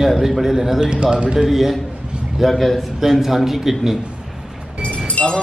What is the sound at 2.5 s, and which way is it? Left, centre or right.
Speech, centre.